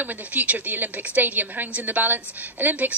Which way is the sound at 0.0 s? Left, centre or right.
Right.